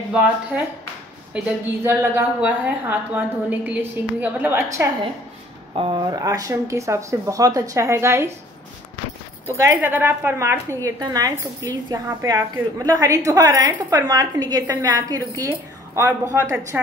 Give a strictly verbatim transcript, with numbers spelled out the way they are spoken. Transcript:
बात है, इधर गीजर लगा हुआ है हाथ वाथ धोने के लिए, सिंक भी, मतलब अच्छा है और आश्रम के हिसाब से बहुत अच्छा है गाइस। तो गाइस अगर आप परमार्थ निकेतन आए तो प्लीज़ यहाँ पे आके, मतलब हरिद्वार आए तो परमार्थ निकेतन में आके रुकिए और बहुत अच्छा।